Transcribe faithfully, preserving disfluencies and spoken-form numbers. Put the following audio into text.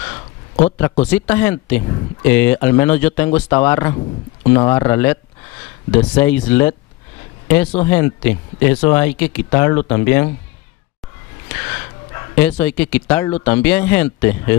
Otra cosita, gente, eh, al menos yo tengo esta barra, una barra L E D de seis L E D. Eso, gente, eso hay que quitarlo también. Eso hay que quitarlo también, gente.